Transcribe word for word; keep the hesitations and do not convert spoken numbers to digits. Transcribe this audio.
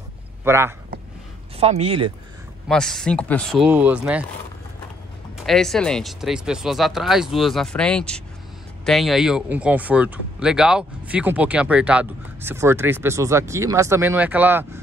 Pra família, umas cinco pessoas, né? É excelente. Três pessoas atrás, duas na frente. Tem aí um conforto legal. Fica um pouquinho apertado se for três pessoas aqui, mas também não é aquela.